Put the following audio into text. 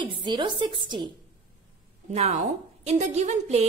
60 60. Now, in the given place,